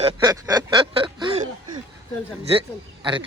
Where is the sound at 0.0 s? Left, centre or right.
Centre.